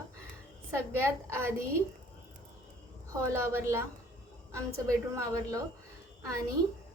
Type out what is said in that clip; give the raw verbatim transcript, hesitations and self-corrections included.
सगळ्यात आधी हॉल आवरला, आमचं बेडरूम आवरलं आणि.